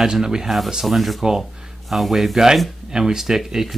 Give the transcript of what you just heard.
Imagine that we have a cylindrical waveguide and we stick a